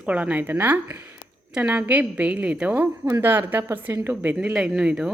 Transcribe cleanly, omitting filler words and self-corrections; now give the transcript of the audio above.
ಕೊಳ್ಳೋಣ ಇದನ್ನು. ಚೆನ್ನಾಗಿ ಬೇಯಲಿದು. ಒಂದು 0.5% ಬೆಂದಿಲ್ಲ ಇನ್ನೂ ಇದು.